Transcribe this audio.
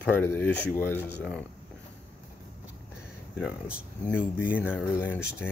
Part of the issue was, you know, I was newbie, not really understanding.